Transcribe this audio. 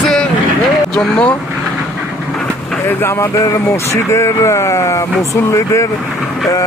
জন্য এই যে আমাদের মসজিদের মুসল্লিদের।